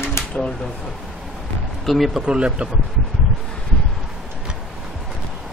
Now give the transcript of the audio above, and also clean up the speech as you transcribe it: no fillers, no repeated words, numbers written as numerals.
Install Docker. तुम ये पकड़ो लैपटॉप।